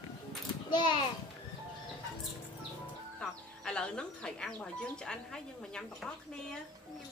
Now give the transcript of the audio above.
Yeah. តោះឥឡូវហ្នឹងត្រីអាំងរបស់យើងឆ្អិនហើយយើងមកញ៉ាំទាំងអស់គ្នា។